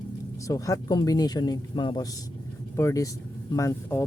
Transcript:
So hot combination ni mga boss for this month of.